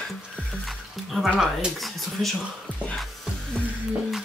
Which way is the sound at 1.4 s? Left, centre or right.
Centre.